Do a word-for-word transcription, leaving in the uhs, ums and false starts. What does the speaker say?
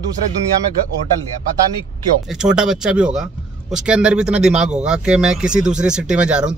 दूसरे दुनिया में होटल लिया, पता नहीं क्यों। एक छोटा बच्चा भी होगा उसके अंदर भी इतना दिमाग होगा कि मैं किसी दूसरी सिटी में जा रहा हूँ।